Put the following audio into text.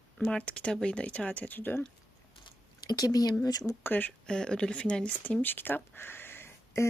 Mart kitabıydı İtaat Etüdü. 2023 Booker ödülü finalistiymiş kitap.